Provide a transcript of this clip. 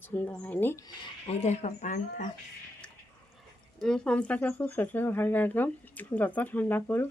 পছন্দ হয়নি। এই দেখো পান্তা, এই পান্তাটা খুব খেতে ভালো লাগলো, যত ঠান্ডা পড়ুক।